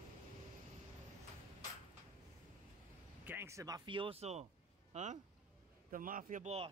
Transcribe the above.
Gangster mafioso, huh? The mafia boss.